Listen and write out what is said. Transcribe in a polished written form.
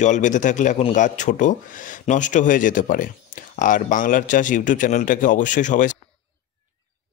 জল বেঁধে থাকলে এখন গাছ ছোট, নষ্ট হয়ে যেতে পারে। আর বাংলার চাষ ইউটিউব চ্যানেলটাকে অবশ্যই সবাই।